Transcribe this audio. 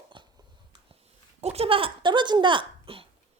꼭 잡아! 떨어진다!